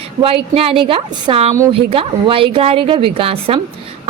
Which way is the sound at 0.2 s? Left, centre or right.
Right.